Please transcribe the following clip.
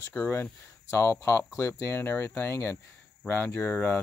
Screw in. It's all pop clipped in and everything, and around your